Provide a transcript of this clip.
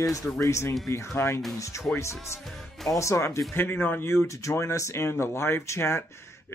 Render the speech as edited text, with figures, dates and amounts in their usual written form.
Is the reasoning behind these choices. Also, I'm depending on you to join us in the live chat.